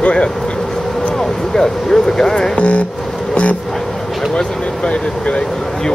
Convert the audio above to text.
Go ahead. No, you're the guy. I wasn't invited, Greg. You